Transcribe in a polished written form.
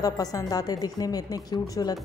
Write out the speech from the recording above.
पसंद आते हैं, दिखने में इतने क्यूट जो लगते।